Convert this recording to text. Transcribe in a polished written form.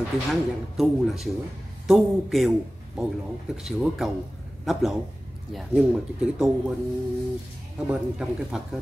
Chữ Hán văn tu là sửa, tu kiều bồi lộ tức sửa cầu đắp lộ. Dạ. Nhưng mà cái chữ tu ở bên trong cái Phật.